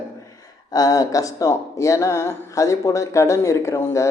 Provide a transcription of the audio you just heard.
கஷ்டம். ஏன்னா அதே போல் கடன் இருக்கிறவங்க.